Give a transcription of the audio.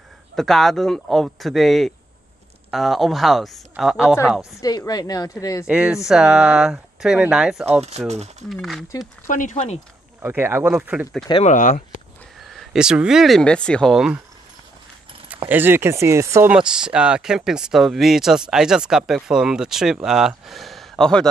The garden of today, of house, our house. Date right now? Today is 29th of June. 2020. Okay, I'm gonna flip the camera. It's really messy home. As you can see, so much camping stuff. I just got back from the trip. Oh, hold on.